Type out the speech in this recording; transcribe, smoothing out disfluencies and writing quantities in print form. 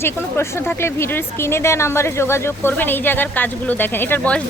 যে কোনো প্রশ্ন থাকলে ভিডিওর স্ক্রিনে দেওয়া নাম্বারে যোগাযোগ করবেন। এই জায়গার কাজগুলো দেখেন। এটার বয়স?